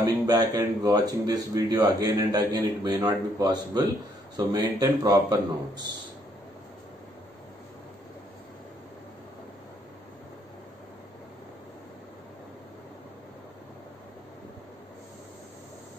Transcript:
Coming back and watching this video again and again, it may not be possible. So maintain proper notes.